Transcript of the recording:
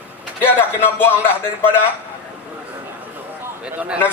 Dia dah kena buang dah daripada.